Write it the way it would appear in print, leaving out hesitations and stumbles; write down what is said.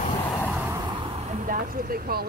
And that's what they call